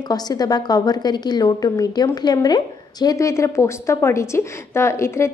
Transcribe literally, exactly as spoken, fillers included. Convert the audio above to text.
କଷିଦେବା cover କରିକି ଲୋ two medium ଫ୍ଲେମ୍ରେ। ଯେହେତୁ ଏଥିରେ ପୋସ୍ତ ପଡ଼ିଛି, ତ ଏଥିରେ।